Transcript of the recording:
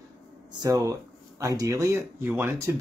So ideally, you want it to